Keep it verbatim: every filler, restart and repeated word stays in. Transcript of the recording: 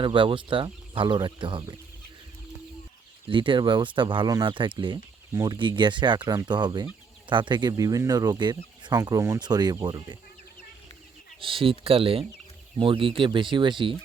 ব্যবস্থা ভালো রাখতে হবে। লিটার ব্যবস্থা ভালো না থাকলে মুরগি গ্যাসে আক্রান্ত হবে, তা থেকে বিভিন্ন রোগের সংক্রমণ ছড়িয়ে পড়বে। শীতকালে মুরগিকে বেশি বেশি।